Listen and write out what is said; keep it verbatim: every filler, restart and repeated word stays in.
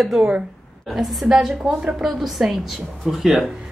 Essa cidade é contraproducente. Por quê?